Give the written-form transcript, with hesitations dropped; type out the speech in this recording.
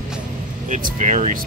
It's very